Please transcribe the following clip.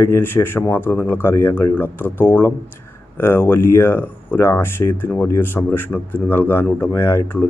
കഴിഞ്ഞതിന് ശേഷം മാത്രമേ നിങ്ങൾക്കറിയാൻ കഴിയുള്ളൂ. അത്രത്തോളം വലിയ ഒരു ആശയത്തിന്, വലിയൊരു സംരക്ഷണത്തിന് നൽകാൻ ഉടമയായിട്ടുള്ള.